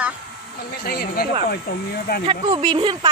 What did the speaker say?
มันไม่เคยเห็น มันก็จะปล่อยตรงนี้ไว้บ้าน ถ้ากูบินขึ้นไป